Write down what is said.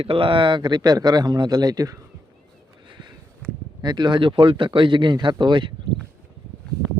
કલાક રિપેર કરે હમણાં તો લાઇટ. એટલે હજુ ફોલ્ટ કઈ જગ્યાએ થતો હોય.